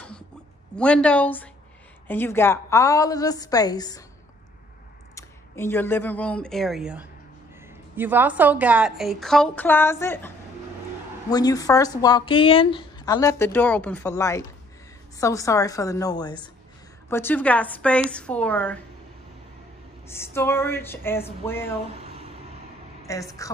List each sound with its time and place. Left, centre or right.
0.7 s a woman's voice: centre
5.1 s a woman's voice: centre
20.1 s speech: centre
22.0 s vehicle: centre
23.0 s speech: centre